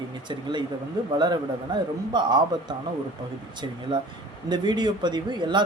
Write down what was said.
சரிங்களா? இதை வந்து வளர விட வேணாம், ரொம்ப ஆபத்தான ஒரு பகுதி, சரிங்களா? இந்த வீடியோ பதிவு எல்லா.